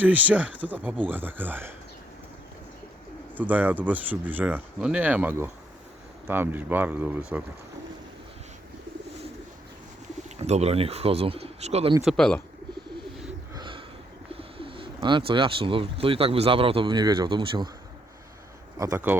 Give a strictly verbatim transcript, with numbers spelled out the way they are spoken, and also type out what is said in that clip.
Widzieliście? To ta papuga taka daje. Tu daje, a tu bez przybliżenia. No nie ma go. Tam gdzieś bardzo wysoko. Dobra, niech wchodzą. Szkoda mi cepela. Ale co jaszczą, to, to i tak by zabrał, to bym nie wiedział. To musiał atakować.